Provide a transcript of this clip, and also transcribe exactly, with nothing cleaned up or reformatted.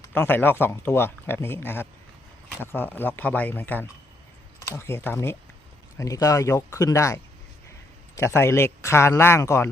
ต้องใส่รอกสองตัวแบบนี้นะครับ แล้วก็ล็อกผ้าใบเหมือนกัน โอเคตามนี้ อันนี้ก็ยกขึ้นได้ จะใส่เหล็กคานล่างก่อน